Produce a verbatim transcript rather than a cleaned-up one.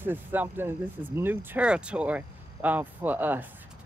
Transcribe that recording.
This is something, this is new territory uh, for us.